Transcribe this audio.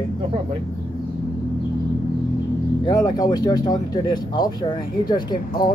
No problem, buddy. Yeah, like I was just talking to this officer, and he just came all